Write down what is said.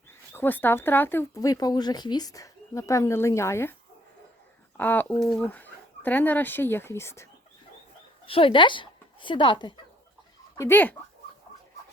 Хвоста втратив, випав уже хвіст, напевне, линяє. А у тренера ще є хвіст. Що, йдеш? Сідати? Іди.